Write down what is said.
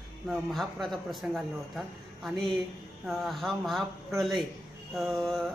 महापुराचा प्रसंग आलेला होता आणि हा महाप्रलय.